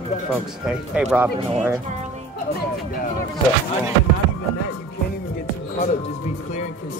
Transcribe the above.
Folks, hey, Robin, how are you? Not even that. You can't even get too caught up. Just be clear and concise.